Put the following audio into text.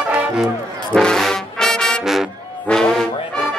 Brandon.